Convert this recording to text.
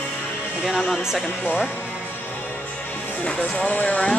Again, I'm on the second floor. And it goes all the way around.